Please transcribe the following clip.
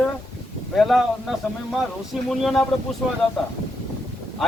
પહેલાના સમયમાં ઋષિ મુનિઓને આપણે પૂછવા જતા.